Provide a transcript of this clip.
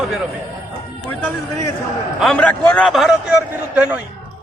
বেরোবে। আমরা কোনো ভারতীয়র বিরুদ্ধে নই।